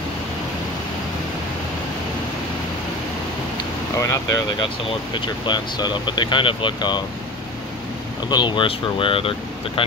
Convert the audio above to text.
Oh, and out there they got some more pitcher plants set up, but they kind of look a little worse for wear. They're kind